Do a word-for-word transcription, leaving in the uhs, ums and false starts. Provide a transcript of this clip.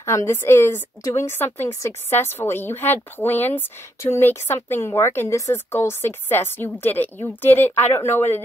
Um, this is doing something successfully. You had plans to make something work, and this is goal success. You did it. You did it. I don't know what it